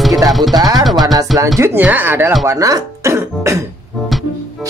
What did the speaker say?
Kita putar, warna selanjutnya adalah warna.